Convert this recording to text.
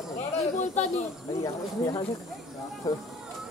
नहीं बोलता नहीं। यहाँ।